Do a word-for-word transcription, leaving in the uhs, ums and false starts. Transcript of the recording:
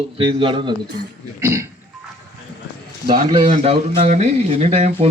Freeze కావడం జరుగుతుంది. దాంట్లో ఏమైనా డౌట్ ఉన్నా కానీ ఎనీ టైం.